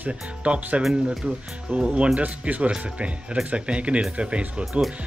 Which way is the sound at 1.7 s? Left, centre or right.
Right.